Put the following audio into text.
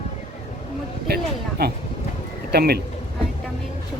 മുട്ടിലല്ല. ആ, ടമ്മിൽ. ടമ്മിൽ.